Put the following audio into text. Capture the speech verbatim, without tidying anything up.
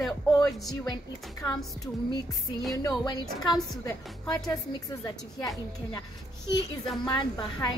The O G when it comes to mixing, you know, when it comes to the hottest mixes that you hear in Kenya, he is a man behind.